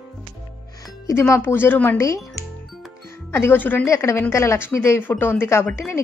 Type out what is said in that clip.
ఇది మా పూజ రూమ్ అండి. అదిగో చూడండి, అక్కడ వెనకాల లక్ష్మీదేవి ఫోటో ఉంది కాబట్టి నేను